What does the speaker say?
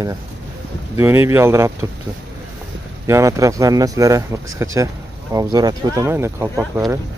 Do'nib yaltirab turibdi. Yon atroflarini sizlarga bir qisqacha obzor etib o'taman. Endi qalpoqlari.